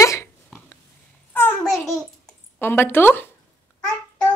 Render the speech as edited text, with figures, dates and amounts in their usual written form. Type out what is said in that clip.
9. 10.